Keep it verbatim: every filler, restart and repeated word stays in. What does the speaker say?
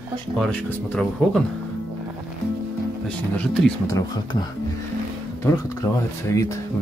Парочка смотровых окон, точнее даже три смотровых окна, в которых открывается вид.